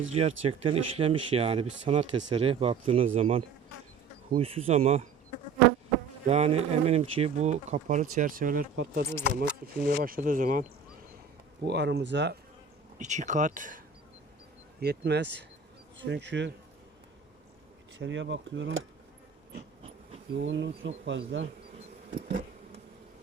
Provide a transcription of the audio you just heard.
Gerçekten işlemiş yani, bir sanat eseri baktığınız zaman, huysuz ama yani eminim ki bu kapalı çerçeveler patladığı zaman, sökülmeye başladığı zaman bu arımıza iki kat yetmez. Çünkü içeriye bakıyorum, yoğunluğu çok fazla.